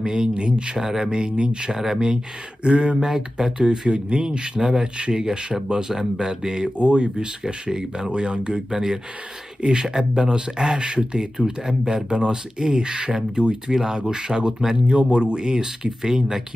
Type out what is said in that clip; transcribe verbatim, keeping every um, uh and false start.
Nincsen remény, nincsen remény. Ő meg Petőfi, hogy nincs nevetségesebb az embernél, oly büszkeségben, olyan gőgben él, és ebben az elsötétült emberben az ész sem gyújt világosságot, mert nyomorú ész ki fénynek.